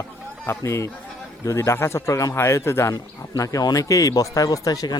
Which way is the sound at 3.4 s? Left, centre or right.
Left.